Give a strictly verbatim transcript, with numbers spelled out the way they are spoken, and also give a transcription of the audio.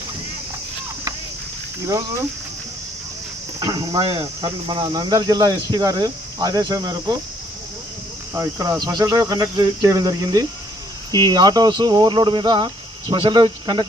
ఈరోజు మా కర్న- మన నంద్యాల జిల్లా ఎస్పీ గారి ఆదేశం మేరకు ఆ, ఇక్కడ special drive conduct చేయడం జరిగింది. ఈ ఆటోస్ ఓవర్లోడ్ మీద special drive conduct.